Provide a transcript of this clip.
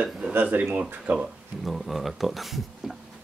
That's the remote cover. No, I thought.